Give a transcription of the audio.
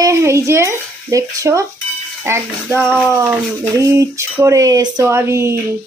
এই যে দেখছো একদম রিচ করে সয়াবিন।